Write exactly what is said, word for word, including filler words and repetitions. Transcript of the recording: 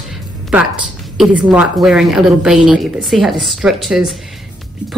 But it is like wearing a little beanie. But see how it just stretches.